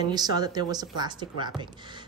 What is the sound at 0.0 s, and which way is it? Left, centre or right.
A woman's voice, centre.